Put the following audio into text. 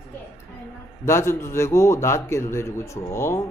낮은도 되고 낮게도 되죠. 그쵸?